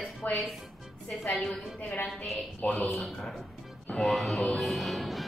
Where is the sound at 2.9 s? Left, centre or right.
Centre.